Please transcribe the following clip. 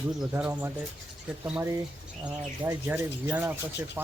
દૂધ વધારવા માટે કે તમારી ગાય જ્યારે વિયાણા પછી.